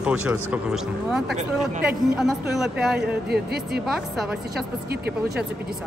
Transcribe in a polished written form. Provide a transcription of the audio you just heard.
Получилось, сколько вышло? Ну, она так стоила 5, она стоила 5, 200 баксов, а сейчас по скидке получается 50.